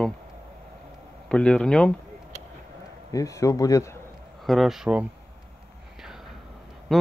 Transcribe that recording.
Полирнем, и все будет хорошо. Ну,